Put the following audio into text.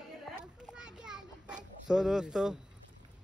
सो दोस्तों।